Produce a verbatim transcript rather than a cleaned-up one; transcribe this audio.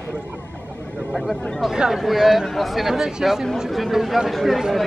Takhle se špatně vlastně nepřítel, můžeme to udělat ještě rychleji.